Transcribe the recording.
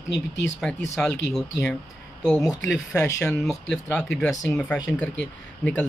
जितनी भी 30-35 साल की होती हैं तो मुख्तलिफ़ फ़ैशन, मुख्तलिफ़ तरह की ड्रेसिंग में फ़ैशन करके निकल।